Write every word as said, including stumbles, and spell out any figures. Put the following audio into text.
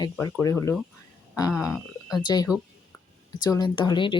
একবার করে হলেও। যাই হোক, চলেন তাহলে।